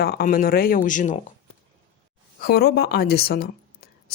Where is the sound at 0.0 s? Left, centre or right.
Left.